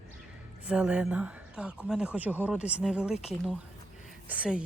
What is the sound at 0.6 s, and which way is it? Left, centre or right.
Speech, centre.